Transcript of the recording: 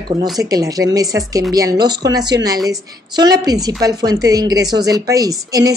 Reconoce que las remesas que envían los conacionales son la principal fuente de ingresos del país. En